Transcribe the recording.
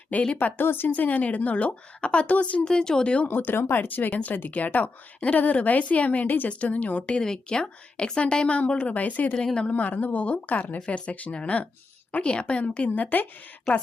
Daily 10 questions ഞാൻ ഇടുന്നുള്ളൂ. ആ 10 questions ചോദ്യവും ഉത്തരവും പഠിച്ചു വെക്കാൻ ശ്രദ്ധിക്കുക കേട്ടോ. എന്നിട്ട് അത് റിവൈസ് ചെയ്യാൻ വേണ്ടി ജസ്റ്റ് ഒന്ന് നോട്ട് ചെയ്ത് വെക്കുക. എക്സാം ടൈം ആകുമ്പോൾ റിവൈസ് ചെയ്തില്ലെങ്കിൽ നമ്മൾ മറന്നു പോകും. കറണ്ട് അഫെയർ സെക്ഷനാണ്. ഓക്കെ, അപ്പോൾ നമുക്ക് ഇന്നത്തെ ക്ലാസ്.